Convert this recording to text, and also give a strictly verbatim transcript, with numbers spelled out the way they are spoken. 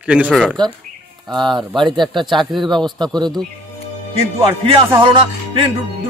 কেন্দ্র সরকার। আর বাড়িতে একটা চাকরির ব্যবস্থা করে দুক। কিন্তু আর ফিরে আসা হলো না। ট্রেন।